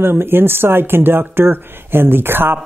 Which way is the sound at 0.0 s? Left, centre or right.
Right.